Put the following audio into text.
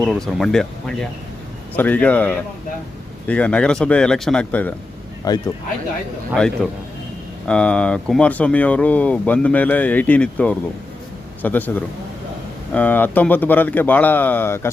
ಊರವರು sir? Mandya. Mandya. Sir, ಈಗ ನಗರಸಭೆ election ಆಗ್ತಾ ಇದೆ. ಆಯಿತು ಆಯಿತು. ಕುಮಾರಸ್ವಾಮಿ ಅವರು ಬಂದ ಮೇಲೆ 18 ಇತ್ತು ಅವ್ರದ್ದು ಸದಸ್ಯರು. 19 ಬರೋದಕ್ಕೆ ಭಾಳ ಕಷ್ಟ.